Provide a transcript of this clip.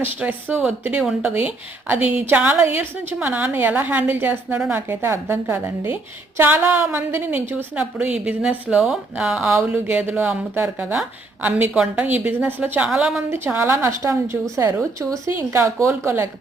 Stress, ఒత్తిడి ఉంటుంది. అది చాలా ఇయర్స్ నుంచి మా నాన్న ఎలా హ్యాండిల్ చేస్తున్నాడో నాకైతే అర్థం కాదండి. చాలా మందిని నేను చూసినప్పుడు ఈ బిజినెస్లో ఆవులు గేదెలు అమ్ముతారు కదా, అమ్మి కొనటం, ఈ బిజినెస్లో చాలామంది చాలా నష్టాలను చూశారు. చూసి ఇంకా కోలుకోలేక.